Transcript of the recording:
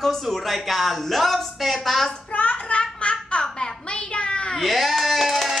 เข้าสู่รายการ Love Status เพราะรักมักออกแบบไม่ได้ เย้